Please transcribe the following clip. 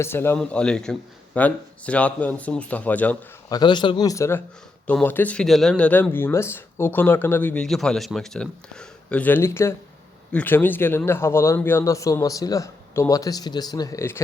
Selamun aleyküm. Ben Ziraat Mühendisi Mustafa Can. Arkadaşlar, bugün sizlere domates fideleri neden büyümez, o konu hakkında bir bilgi paylaşmak istedim. Özellikle ülkemiz genelinde havaların bir anda soğumasıyla domates fidesini erken